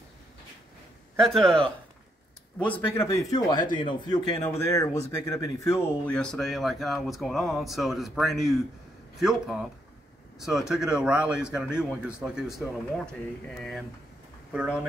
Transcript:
Had to, wasn't picking up any fuel. I had to, you know, fuel can over there and wasn't picking up any fuel yesterday. And like, oh, what's going on? So it is a brand new fuel pump. So I took it to O'Reilly's, got a new one because like it was still in a warranty, and put it on.